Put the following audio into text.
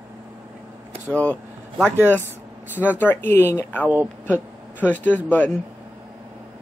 So, like this, since I start eating, I will push this button.